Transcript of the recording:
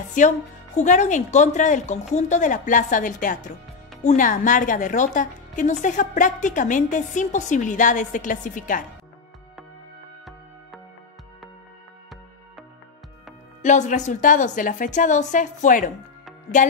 Jugaron en contra del conjunto de la Plaza del Teatro, una amarga derrota que nos deja prácticamente sin posibilidades de clasificar. Los resultados de la fecha 12 fueron: